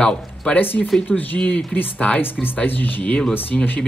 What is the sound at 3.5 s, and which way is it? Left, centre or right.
Speech, left.